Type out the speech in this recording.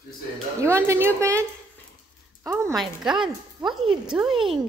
You want the new bed? Oh my God, what are you doing?